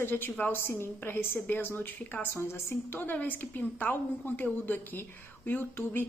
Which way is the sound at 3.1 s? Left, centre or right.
Left.